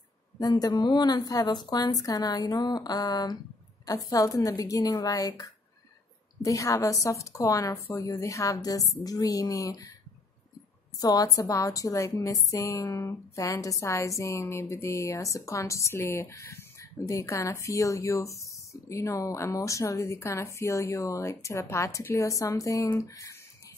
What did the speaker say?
Then the Moon and Five of Coins kind of, you know, I felt in the beginning like they have a soft corner for you. They have this dreamy thoughts about you, like missing, fantasizing. Maybe they subconsciously, they kind of feel you, you know, emotionally, they kind of feel you like telepathically or something.